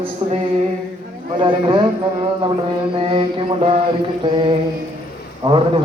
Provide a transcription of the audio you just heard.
സ്തുതി. അവന്റെ അനുഗ്രഹങ്ങൾ നമ്മുടെ മേൽ എന്നേക്കും ഉണ്ടായിരിക്കട്ടെ. അവർ.